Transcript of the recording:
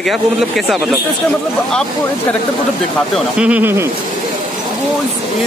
क्या वो मतलब कैसा, मतलब इसका मतलब आप एक कैरेक्टर को जब दिखाते हो ना, वो इस